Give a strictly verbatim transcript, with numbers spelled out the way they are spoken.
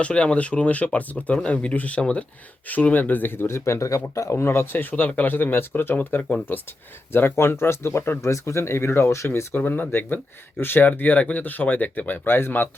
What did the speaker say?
সরাসরি আমাদের শোরুমে এসে পারচেস করতে পারবেন। আমি ভিডিও শেষে আমাদের শোরুমের অ্যাড্রেস দেখিয়ে দিতে পারছি। প্যান্টের কাপড়টা, অন্যটা হচ্ছে এই সুতার কালার সাথে ম্যাচ করে চমৎকার কন্ট্রাস্ট। যারা কন্ট্রাস্ট দুপাট্টার ড্রেস খুঁজছেন, এই ভিডিওটা অবশ্যই মিস করবেন না, দেখবেন, একটু শেয়ার দিয়ে রাখবেন যাতে সবাই দেখতে পায়। প্রাইস মাত্র।